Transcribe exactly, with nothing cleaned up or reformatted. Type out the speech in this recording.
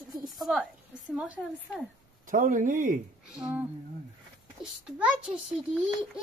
بابا سیماش رسه. طوری نی. اشتباه کشیدی.